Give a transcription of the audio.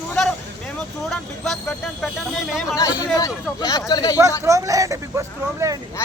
చూడరు, మేము చూడని బిగ్ బాస్ పెట్టండి పెట్టండి, మేము ఏం అడగట్లేదు. యాక్చువల్గా big boss chrome లేయండి, big boss chrome లేయండి.